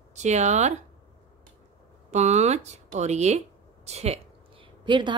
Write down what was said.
4, 5 और ये 6। फिर।